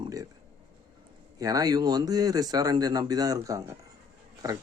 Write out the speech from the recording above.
முடியாது. ஏன்னா இவங்க வந்து ரெஸ்டாரண்ட்டை நம்பி தான் இருக்காங்க. கரெக்ட்.